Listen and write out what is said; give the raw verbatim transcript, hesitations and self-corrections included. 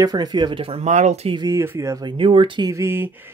Different if you have a different model T V, if you have a newer T V.